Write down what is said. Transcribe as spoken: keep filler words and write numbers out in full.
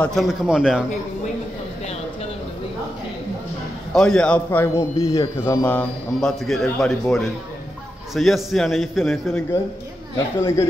Uh, tell him to come on down. Okay, when Wingman comes down, tell him to leave the key. Oh yeah, I probably won't be here because I'm uh, I'm about to get everybody boarded. So yes, Sienna, you feeling feeling good? Yeah, I'm feeling good.